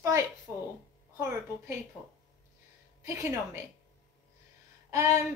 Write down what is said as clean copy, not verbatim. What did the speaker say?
Spiteful, horrible people picking on me.